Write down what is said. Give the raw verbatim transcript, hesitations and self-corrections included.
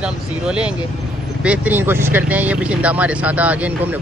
हम ज़ीरो लेंगे। तो बेहतरीन कोशिश करते हैं, ये बाशिंदा हमारे साथ आ गए, इनको हमने।